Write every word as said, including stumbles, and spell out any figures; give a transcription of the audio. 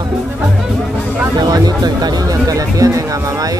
Qué bonito el cariño que le tienen a mamá.